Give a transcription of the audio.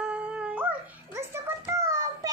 Uy, gusto ko to.